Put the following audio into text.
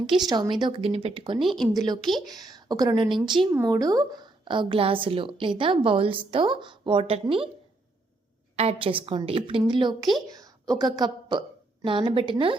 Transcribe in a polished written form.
Stove మీద ఒక గిన్నె పెట్టుకొని ఇందులోకి ఒక 2 నుంచి 3 గ్లాసులు లేదా బౌల్స్తో వాటర్ని యాడ్ చేసుకోండి. ఇప్పుడు ఇందులోకి ఒక కప్ నానబెట్టిన